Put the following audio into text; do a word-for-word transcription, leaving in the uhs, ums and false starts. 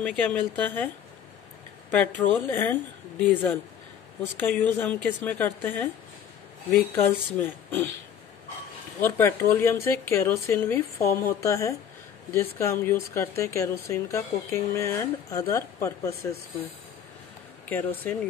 हमें क्या मिलता है? Petrol and diesel. उसका यूज़ हम किस में करते हैं? व्हीकल्स में। और पेट्रोलियम से केरोसिन भी फॉर्म होता है, जिसका हम यूज़ करते हैं केरोसिन का कुकिंग में and other purposes में केरोसिन।